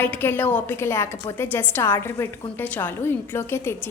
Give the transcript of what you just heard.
బయటికి వెళ్ళే ఓపిక లేకపోతే జస్ట్ ఆర్డర్ పెట్టుకుంటే చాలు, ఇంట్లోకే తెచ్చి.